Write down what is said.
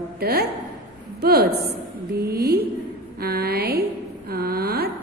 Water birds. B I R.